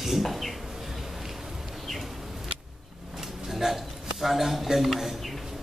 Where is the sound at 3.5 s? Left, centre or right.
Centre.